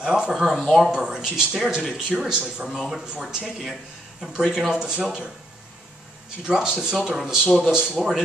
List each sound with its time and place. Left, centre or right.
0.0 s speech: centre
0.3 s speech: centre
0.9 s speech: centre
2.7 s speech: centre
6.4 s speech: centre